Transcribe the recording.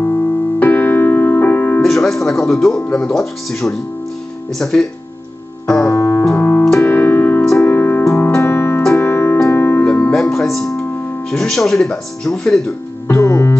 Mais je reste en accord de Do de la main droite parce que c'est joli. Et ça fait 1, 2, 2, le même principe. J'ai juste changé les basses. Je vous fais les deux. Do.